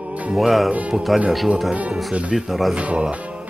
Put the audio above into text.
Moja putanja života se bitno razlikovala.